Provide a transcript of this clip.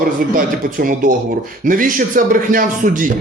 В результаті по цьому договору. Навіщо ця брехня в суді?